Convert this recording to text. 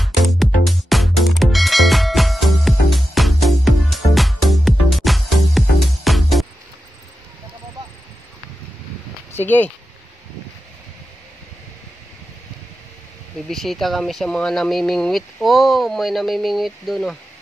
Sige. Bibisita kami sa mga namimingwit. Oh, may namimingwit doon, oh.